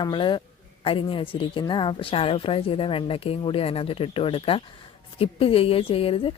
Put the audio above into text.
നമ്മൾ അരിഞ്ഞു വെച്ചിരിക്കുന്ന ആ ഷാലോ ഫ്രൈ ചെയ്ത വെണ്ടയ്ക്കയും കൂടി അതിനകത്തോട്ട് ഇട്ട് കൊടുക്കുക. സ്കിപ്പ് ചെയ്യരുത്.